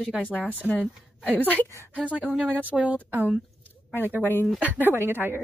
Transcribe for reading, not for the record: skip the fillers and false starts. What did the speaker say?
You guys last, and then I was like, oh no, I got spoiled by like their wedding attire.